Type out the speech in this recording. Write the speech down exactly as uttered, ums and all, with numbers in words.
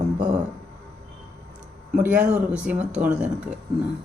ரொம்ப முடியாத ஒரு விஷயமா தோணுது எனக்கு. என்ன.